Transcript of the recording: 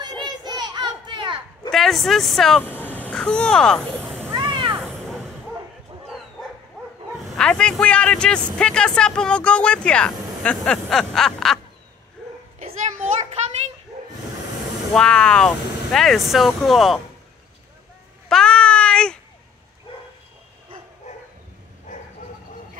What is it up there? This is so cool. I think we ought to just pick us up and we'll go with you. Is there more coming? Wow, that is so cool. Bye.